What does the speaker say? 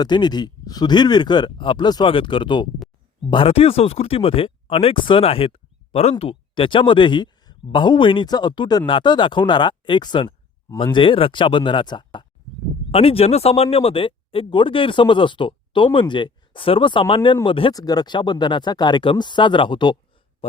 प्रतिनिधी सुधीर विरकर आपलं स्वागत करतो. भारतीय संस्कृतीमध्ये अनेक सण आहेत, परंतु त्याच्यामध्येही भाऊ बहिणीचं अतूट नातं दाखवणारा एक सण म्हणजे रक्षाबंधनाचा. आणि जनसामान्यामध्ये एक गोड गैरसमज असतो, तो म्हणजे सर्वसामान्यांमध्येच रक्षाबंधनाचा कार्यक्रम साजरा होतो.